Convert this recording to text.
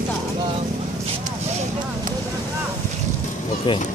Oke.